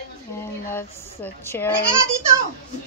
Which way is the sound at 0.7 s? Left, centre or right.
Centre.